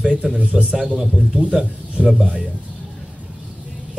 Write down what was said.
Nella sua sagoma puntuta sulla baia.